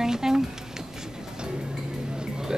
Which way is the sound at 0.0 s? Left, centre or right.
Centre.